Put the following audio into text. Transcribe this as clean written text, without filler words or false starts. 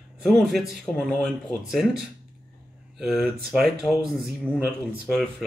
45,9%, 2712